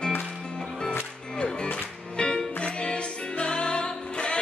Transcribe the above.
This love.